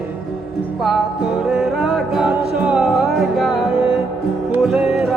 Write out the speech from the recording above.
পাথরের আঘাত সয় গায়ে, ফুলের।